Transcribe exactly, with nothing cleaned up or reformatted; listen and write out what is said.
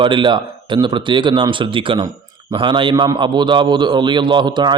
പാടില്ല എന്ന് പ്രത്യേകം നാം ശ്രദ്ധിക്കണം. മഹാനായ ഇമാം അബൂദാവൂദ് റളിയല്ലാഹു തആല.